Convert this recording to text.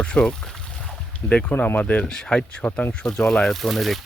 দর্শক দেখুন, আমাদের 60% জল আয়তনের।